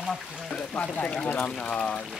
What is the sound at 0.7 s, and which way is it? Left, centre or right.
Speech, left.